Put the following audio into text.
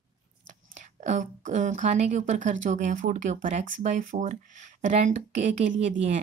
खाने के ऊपर खर्च हो गए हैं, फूड के ऊपर x/4, rent के लिए दिए हैं।